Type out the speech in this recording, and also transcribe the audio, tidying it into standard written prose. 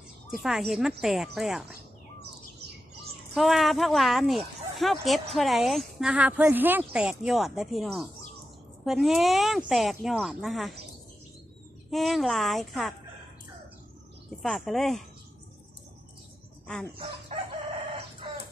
เจ๊ฟ้าเห็นมันแตกแล้ว เพราะว่าผักหวานนี่เฮาเก็บเท่าใดนะคะ เพิ่นแฮงแตกยอดเด้อพี่น้อง เพิ่นแฮงแตกยอดนะคะ แฮงหลายคัก เจ๊ฟ้าก็เลย